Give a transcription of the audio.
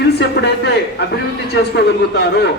Skills ఎప్పుడైతే అభివృద్ధి చేసుకోగలుగుతారో.